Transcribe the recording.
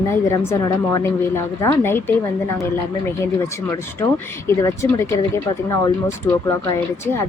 இது ரம்ஜானோட morning vlog தான். நைட்டே வந்து நாங்கள் எல்லாருமே மெஹந்தி வச்சு முடிச்சிட்டோம். இது வச்சு முடிக்கிறதுக்கே பார்த்திங்கன்னா ஆல்மோஸ்ட் 2 o'clock ஆகிடுச்சு.